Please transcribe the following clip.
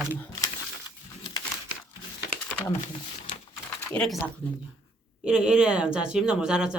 잠깐만. 이렇게 샀거든요. 이래, 이래, 자, 지금도 모자랐죠.